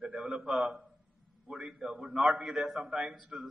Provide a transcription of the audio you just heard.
The developer would not be there sometimes to